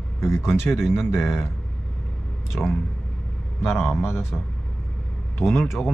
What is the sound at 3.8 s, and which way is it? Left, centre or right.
Speech, left.